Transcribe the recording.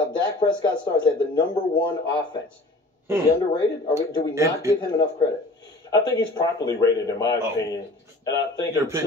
Of Dak Prescott stars, they have the number one offense. Is he underrated? Do we not give him enough credit? I think he's properly rated, in my opinion. And I think